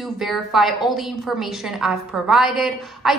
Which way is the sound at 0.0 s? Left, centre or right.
Centre.